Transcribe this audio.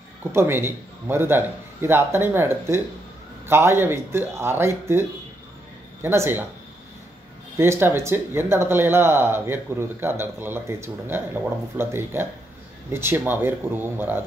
குப்பைமேனி, மருதாணி, இதை அத்தனையுமே எடுத்து காய வைத்து அரைத்து என்ன செய்யலாம், பேஸ்ட்டாக வச்சு எந்த இடத்துல எல்லாம் வேர்க்குரு இருக்குது அந்த இடத்துலலாம் தேய்ச்சி விடுங்க. இல்லை உடம்பு ஃபுல்லாக தேய்க்க, நிச்சயமாக வேர்க்குருவும் வராது.